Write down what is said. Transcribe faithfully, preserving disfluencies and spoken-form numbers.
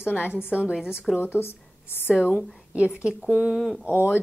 Personagens são dois escrotos, são, e eu fiquei com ódio.